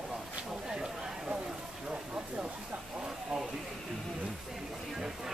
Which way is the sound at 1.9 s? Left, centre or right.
Right.